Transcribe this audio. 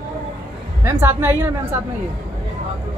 Ma'am साथ में आइए ना, मैम साथ में आइए।